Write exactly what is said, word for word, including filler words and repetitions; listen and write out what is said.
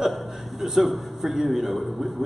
So for you, you know,